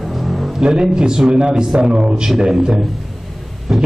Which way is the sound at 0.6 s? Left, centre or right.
Centre.